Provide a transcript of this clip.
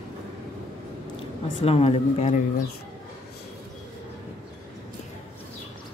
अस्सलाम वालेकुम प्यारे व्यूअर्स।